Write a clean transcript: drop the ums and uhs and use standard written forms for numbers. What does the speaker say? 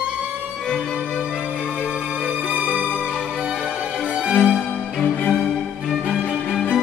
(no speech)